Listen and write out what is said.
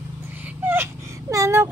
Nano.